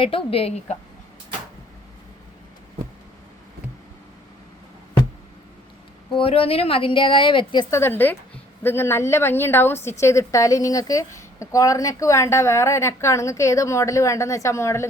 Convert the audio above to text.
ആയിട്ട് ഉപയോഗിക്കാം. ഓരോന്നിനും അതിന്റേതായ വ്യത്യസ്തത ഉണ്ട്. ഇത് നല്ല ഭംഗിയുണ്ടാവും സ്റ്റിച്ച് ചെയ്തിട്ടാൽ. നിങ്ങൾക്ക് കോളർ നെക്ക് വേണ്ട, വേറെ നെക്കാണ്, നിങ്ങൾക്ക് ഏത് മോഡൽ വേണ്ടെന്ന് വെച്ചാൽ മോഡൽ.